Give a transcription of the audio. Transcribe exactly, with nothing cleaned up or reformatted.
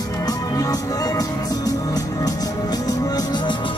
On your level two, tryna do what love.